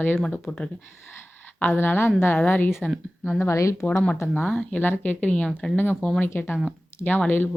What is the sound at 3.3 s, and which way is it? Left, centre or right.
Speech, left.